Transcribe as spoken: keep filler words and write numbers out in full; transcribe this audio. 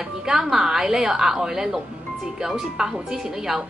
而家買咧有額外咧六五折嘅，好似八號之前都有。